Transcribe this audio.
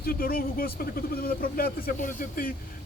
Цю дорогу, Господи, куди будемо направлятися, Боже святий.